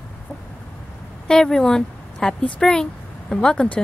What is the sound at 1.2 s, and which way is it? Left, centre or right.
A woman's voice, centre.